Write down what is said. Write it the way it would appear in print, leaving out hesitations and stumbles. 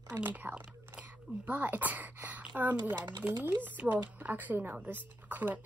I need help. But, yeah, these, well, actually no, this clip.